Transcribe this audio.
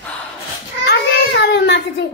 Así sabe, márchate.